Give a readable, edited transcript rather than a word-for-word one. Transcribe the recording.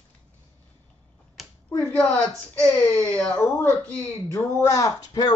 We've got a rookie draft